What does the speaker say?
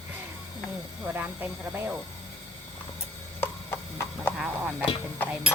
นี่ถั่วดำเต็มคาราเบล มะพร้าวอ่อนแบบเต็มๆ